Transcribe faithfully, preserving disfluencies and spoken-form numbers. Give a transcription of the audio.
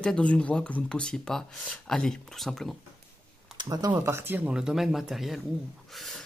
Peut-être dans une voie que vous ne possiez pas aller, tout simplement. Maintenant, on va partir dans le domaine matériel. Ouh.